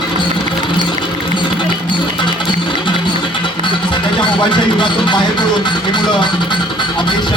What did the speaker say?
सध्याच्या मोबाईलच्या युगातून बाहेर पडून हे मुलं आपली.